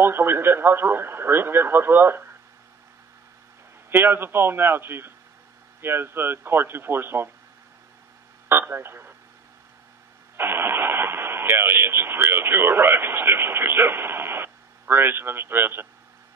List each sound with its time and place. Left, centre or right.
0.0 s speech: right
3.9 s speech: right
8.5 s speech: right
10.3 s speech: right